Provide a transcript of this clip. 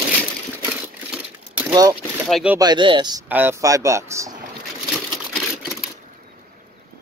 Well, if I go by this, I have $5.